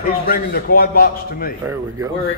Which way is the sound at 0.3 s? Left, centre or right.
Left.